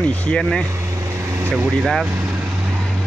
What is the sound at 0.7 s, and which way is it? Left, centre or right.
Vehicle, right.